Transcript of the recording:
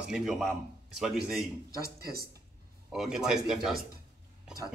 Leave your mom. It's what you're saying. Just test. Okay, test. Just touch.